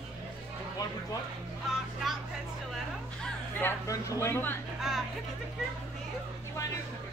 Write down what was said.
What would you like? Not Ben's Gelato. Not Ben's Gelato? What do you want? Cookies and cream, please. You want to?